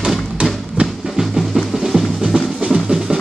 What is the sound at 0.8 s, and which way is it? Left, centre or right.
Music, right.